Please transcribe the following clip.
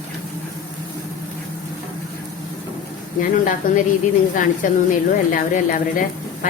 ഞാൻ ഉണ്ടാക്കുന്ന രീതി നിങ്ങൾ കാണിച്ചു തന്നേ ഉള്ളൂ. എല്ലാവരും എല്ലാവരുടെ